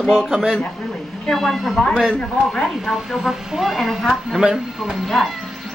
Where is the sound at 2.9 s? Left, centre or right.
Centre.